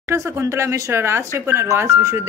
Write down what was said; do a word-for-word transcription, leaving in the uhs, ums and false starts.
शकुंतला मिश्रा राष्ट्रीय पुनर्वास विश्वविद्यालय।